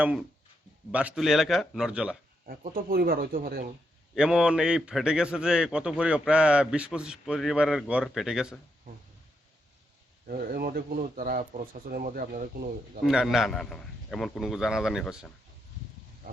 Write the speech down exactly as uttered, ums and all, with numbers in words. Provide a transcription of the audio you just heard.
বাসতুলি এলাকা, নরজলা। কত পরিবার হইতে পারে এমন? এমন এই ফেটে গেছে যে কত পরিবার, প্রায় বিশ পঁচিশ পরিবারের ঘর ফেটে গেছে। এর মধ্যে কোনো তারা প্রশাসনের মধ্যে আপনারা কোনো না না না না না, এমন কোনো জানাজানি হচ্ছে না।